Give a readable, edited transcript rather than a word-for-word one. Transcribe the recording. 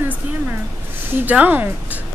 His camera. You don't.